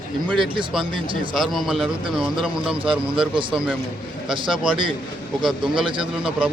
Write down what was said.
Immediately స్పందించి, sir మమ్మల్ని అడిగితే మేము అందరం ఉండం సార్, ముందరికి వస్తాం, మేము కష్టపడి ఒక దొంగల చేతులు ఉన్న.